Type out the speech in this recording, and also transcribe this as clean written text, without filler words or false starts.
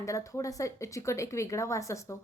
कांद्याला थोडासा चिकट एक वेगळा वास असतो.